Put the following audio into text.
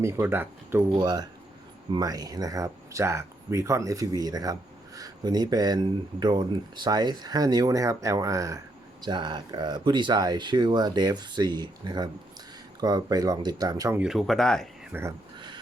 มี Product ตัว ใหม่นะครับจาก Recon FPV นะครับ ตัวนี้เป็นโดรนไซส์ 5 นิ้วนะครับ LR จากผู้ดีไซน์ชื่อว่า Dave C นะครับ ก็ไปลองติดตามช่อง YouTube ก็ได้นะครับ